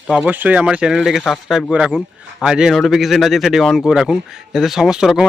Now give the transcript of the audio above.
তো অবশ্যই আমার চ্যানেলটাকে সাবস্ক্রাইব করে রাখুন, আর যে নোটিফিকেশান আছে সেটি অন করে রাখুন, যাতে সমস্ত রকম।